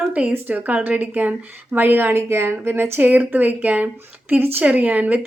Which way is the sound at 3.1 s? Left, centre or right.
Right.